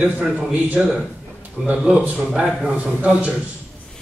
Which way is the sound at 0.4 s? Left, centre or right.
Right.